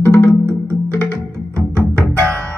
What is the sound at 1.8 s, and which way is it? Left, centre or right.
Music, right.